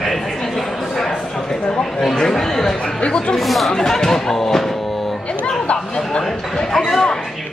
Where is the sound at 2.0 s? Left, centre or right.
Centre.